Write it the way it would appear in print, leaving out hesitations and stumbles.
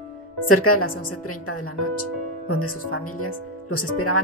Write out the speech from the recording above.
cerca de las 11:30 de la noche, donde sus familias los esperaban.